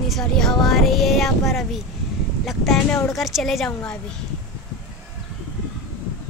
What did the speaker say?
इतनी सारी हवा आ रही है यहाँ पर, अभी लगता है मैं उड़कर चले जाऊंगा अभी।